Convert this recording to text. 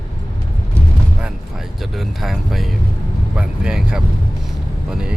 บ้านไผ่จะเดินทางไป บ้านแพงครับ ตอนนี้